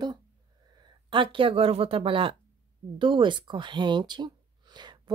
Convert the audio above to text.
Aqui agora eu vou trabalhar duas correntes.